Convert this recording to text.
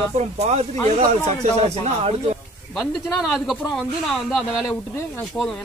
அப்புறம் பார்த்துட்டு ஏதாவது சக்ஸஸ் ஆச்சுன்னா அடுத்து வந்துச்சுன்னா நான் அதுக்கப்புறம் வந்து நான் வந்து அந்த வேலையை விட்டுட்டு எனக்கு போதும்.